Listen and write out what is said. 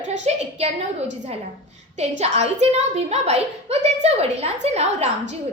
1891 रोजी झाला. त्यांच्या आईचे नाव भीमाबाई व त्यांच्या वडिलांचे नाव रामजी होते.